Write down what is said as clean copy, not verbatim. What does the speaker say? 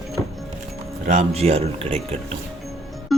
ராம்ஜி அருள் கிடைக்கட்டும்.